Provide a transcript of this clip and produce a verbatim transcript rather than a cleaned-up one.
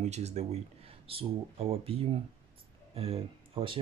which is the weight. So our beam, uh, our shear.